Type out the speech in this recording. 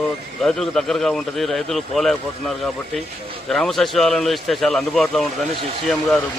రైతులకు దగ్గరగా ఉంటుంది, రైతులు పోలేకపోతున్నారు కాబట్టి గ్రామ సచివాలయంలో ఇస్తే చాలా అందుబాటులో ఉంటుందని సీఎం గారు.